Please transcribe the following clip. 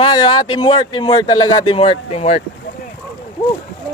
Di ba? Teamwork, teamwork talaga, teamwork, teamwork.